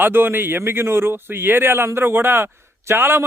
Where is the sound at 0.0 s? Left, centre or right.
Right.